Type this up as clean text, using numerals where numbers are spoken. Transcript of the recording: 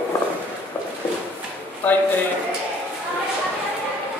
Type A.